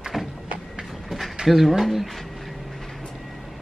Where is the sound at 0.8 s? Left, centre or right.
Centre.